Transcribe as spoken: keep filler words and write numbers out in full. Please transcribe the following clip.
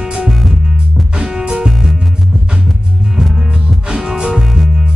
(no speech)